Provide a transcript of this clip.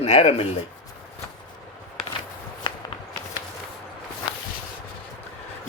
நேரமில்லை.